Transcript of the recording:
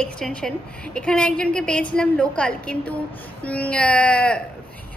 Extension. এখানে একজনকে পেয়েছিলাম লোকাল, কিন্তু।